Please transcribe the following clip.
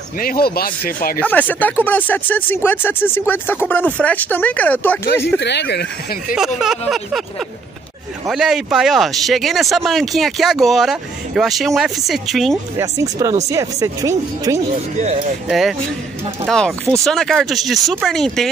Nem roubado você paga. Ah, mas você tá cobrando 750, 750, tá cobrando frete também, cara? Eu tô aqui. Nós entrega, né? Não tem problema não, nós entrega. Olha aí, pai, ó. Cheguei nessa banquinha aqui agora. Eu achei um FC Twin. É assim que se pronuncia? FC Twin? Twin? É. Tá, ó. Funciona cartucho de Super Nintendo.